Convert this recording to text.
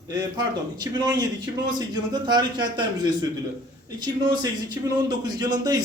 Pardon, 2017-2018 yılında Tarihi Kentler Müzesi Ödülü. 2018-2019 yılında.